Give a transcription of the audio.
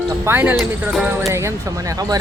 તો ફાઇનલી મિત્રો, તમે બધા કેમ છો? મને ખબર.